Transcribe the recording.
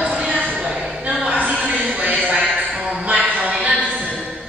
Donny Hathaway. No, what I see Donny Hathaway is like Michael Anderson.